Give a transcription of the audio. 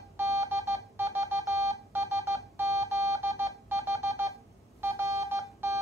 (no speech)